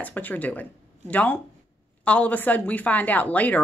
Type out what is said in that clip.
That's what you're doing. Don't all of a sudden we find out later.